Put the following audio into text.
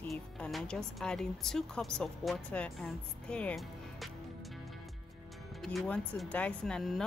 And I just add in 2 cups of water and stir. You want to dice in another.